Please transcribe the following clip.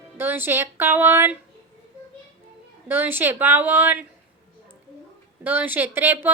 251, 252, 253.